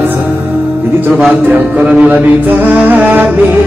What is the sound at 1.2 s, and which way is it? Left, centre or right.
Speech, right.